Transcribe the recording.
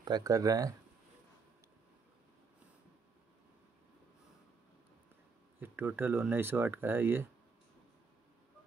Pack कर रहे हैं। ये टोटल 19 वाट का है ये।